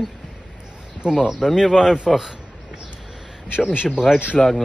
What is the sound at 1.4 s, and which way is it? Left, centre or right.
Speech, centre.